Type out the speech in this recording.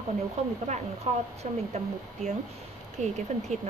Còn nếu không thì các bạn kho cho mình tầm 1 tiếng thì cái phần thịt.